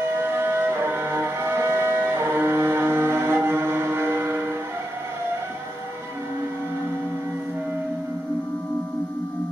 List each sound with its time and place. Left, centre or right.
0.1 s music: right